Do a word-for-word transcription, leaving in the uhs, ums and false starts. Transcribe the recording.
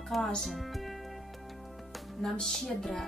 Каже нам щедро.